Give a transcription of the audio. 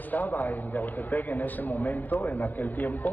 Estaba en Yautepec en ese momento, en aquel tiempo.